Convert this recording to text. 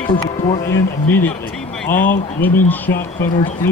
Report in immediately. All women's shot putters, please.